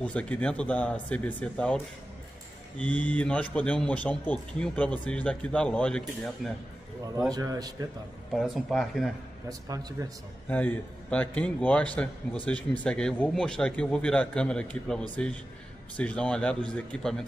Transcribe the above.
Curso aqui dentro da CBC Taurus. E nós podemos mostrar um pouquinho para vocês daqui da loja aqui dentro, né? A loja é espetáculo. Parece um parque, né? Parece um parque de diversão. Aí, para quem gosta, vocês que me seguem aí, eu vou mostrar aqui, eu vou virar a câmera aqui para vocês, vocês dão uma olhada nos equipamentos.